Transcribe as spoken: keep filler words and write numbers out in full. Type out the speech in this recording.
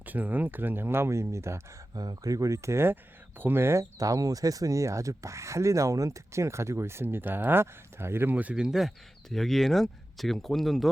주는 그런 양나무입니다. 어, 그리고 이렇게 봄에 나무 새순이 아주 빨리 나오는 특징을 가지고 있습니다. 자, 이런 모습인데 여기에는 지금 꽃눈도.